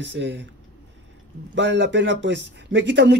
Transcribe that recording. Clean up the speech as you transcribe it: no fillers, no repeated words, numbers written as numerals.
Vale la pena, pues me quitan mucho.